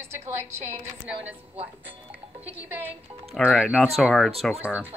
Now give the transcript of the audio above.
To collect change is known as what? Piggy bank. All right, not so hard so far.